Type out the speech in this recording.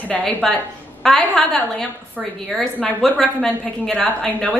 Today, but I've had that lamp for years and I would recommend picking it up. I know